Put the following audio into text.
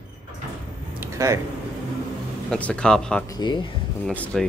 Okay, that's the car park here, and that's the